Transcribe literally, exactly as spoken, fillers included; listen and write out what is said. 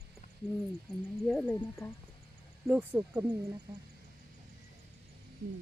นี่เห็นไหมเยอะเลยนะคะ ลูกสุกก็มีนะคะ นี่